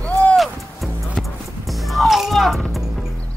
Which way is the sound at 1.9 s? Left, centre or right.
Centre.